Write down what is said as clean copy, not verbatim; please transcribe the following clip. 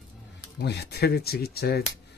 もう手でちぎっちゃえ。